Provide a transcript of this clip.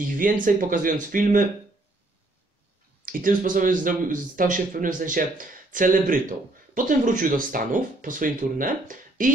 Ich więcej, pokazując filmy i tym sposobem stał się w pewnym sensie celebrytą. Potem wrócił do Stanów po swoim tournée i